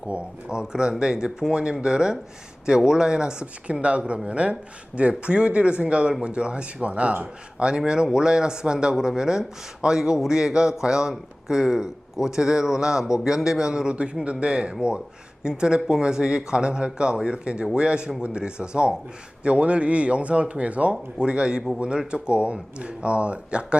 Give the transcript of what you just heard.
그런데 이제 부모님들은 이제 온라인 학습 시킨다 그러면은 이제 VOD를 생각을 먼저 하시거나 그렇죠. 아니면은 온라인 학습한다 그러면은 아, 이거 우리 애가 과연 뭐 제대로나 뭐 면대면으로도 힘든데 뭐 인터넷 보면서 이게 가능할까 뭐 이렇게 이제 오해하시는 분들이 있어서 이제 오늘 이 영상을 통해서 우리가 이 부분을 조금 약간.